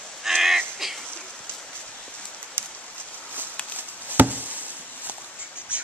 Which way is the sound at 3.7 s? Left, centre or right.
Right.